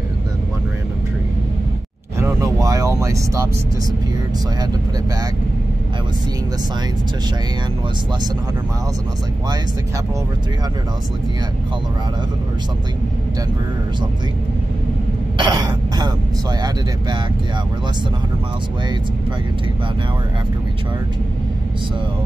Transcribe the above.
And then one random tree. I don't know why all my stops disappeared, so I had to put it back. I was seeing the signs to Cheyenne was less than 100 miles, and I was like, why is the capital over 300? I was looking at Colorado or something, Denver or something. So I added it back. Yeah, we're less than 100 miles away. It's probably gonna take about an hour after we charge. So.